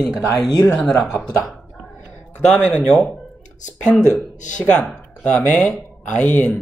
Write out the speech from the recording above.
그러니까 나의 일을 하느라 바쁘다. 그 다음에는요, spend, 시간, 그 다음에 ing.